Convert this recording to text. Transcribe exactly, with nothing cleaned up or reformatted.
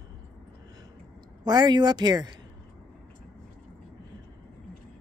Why are you up here?